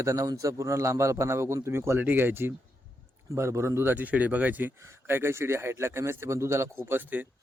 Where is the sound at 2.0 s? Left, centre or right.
Right.